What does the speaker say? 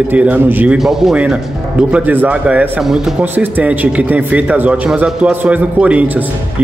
Veterano Gil e Balbuena. Dupla de zaga essa muito consistente, que tem feito as ótimas atuações no Corinthians. E